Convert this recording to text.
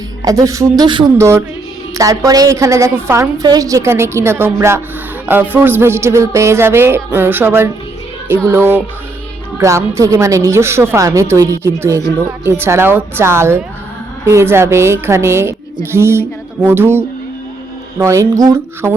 এত সুন্দর সুন্দর। তারপরে এখানে দেখো ফার্ম ফ্রেশ, যেখানে কিনা তোমরা ফ্রুটস ভেজিটেবল পেয়ে যাবে। সবার এগুলো গ্রাম থেকে মানে নিজস্ব ফার্মে তৈরি কিন্তু এগুলো। এছাড়াও চাল পেয়ে যাবে এখানে, ঘি, মধু, নলেন গুড়।